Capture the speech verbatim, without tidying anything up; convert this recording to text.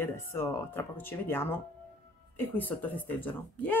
Adesso tra poco ci vediamo e qui sotto festeggiano. Yeah!